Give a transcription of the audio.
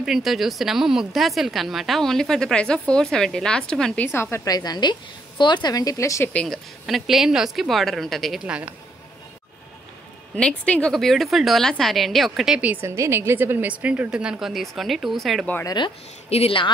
ప్రింట్తో చూస్తున్నాము, ముగ్ధా సిల్క్ అనమాట. Only for the price of 470. Last one piece offer price అండి, 470 plus shipping. మనకి plain బ్లౌజ్కి బార్డర్ ఉంటుంది ఇట్లాగా. నెక్స్ట్ ఇంకొక బ్యూటిఫుల్ డోలా శారీ అండి, ఒక్కటే పీస్ ఉంది. నెగ్లిజిబుల్ మిస్ప్రింట్ ఉంటుంది అనుకొని తీసుకోండి. Two side border. ఇది.